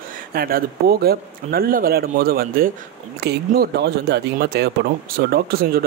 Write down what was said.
And அது போக நல்லா விளையாடும் போது வந்து உங்களுக்கு இக்னோர் டாஜ் வந்து அதிகமாக தேவைப்படும். So doctor ஸ்ட்ரேஞ்சோட.